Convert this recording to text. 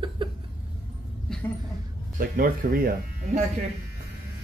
It's like North Korea. North Korea.